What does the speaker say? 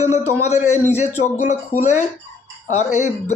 তোমাদের এই নিজের চোখগুলো খুলে আর এই।